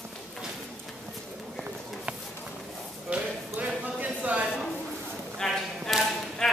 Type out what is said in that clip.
Look inside. Action, action, action.